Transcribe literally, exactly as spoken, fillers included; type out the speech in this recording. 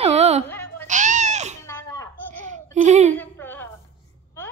Ồ.